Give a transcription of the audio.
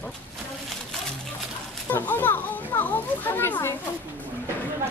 엄마, 어묵 하나만.